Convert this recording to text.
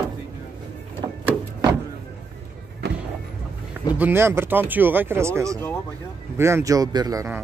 Bunda ham bir tomchi yo'q, kraskasi. Yo'q, javob aka. Bu ham javob beriladi.